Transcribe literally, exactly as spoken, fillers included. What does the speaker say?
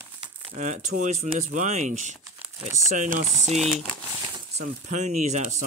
uh, toys from this range. It's so nice to see some ponies outside.